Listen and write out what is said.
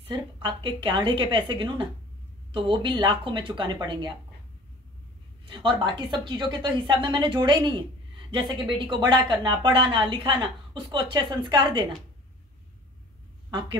सिर्फ आपके काढ़े के पैसे गिनूं ना तो वो भी लाखों में चुकाने पड़ेंगे आपको। और बाकी सब चीजों के तो हिसाब में मैंने जोड़े ही नहीं है, जैसे कि बेटी को बड़ा करना, पढ़ाना लिखाना, उसको अच्छे संस्कार देना। आपके।